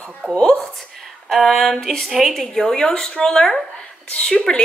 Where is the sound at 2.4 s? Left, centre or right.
Centre.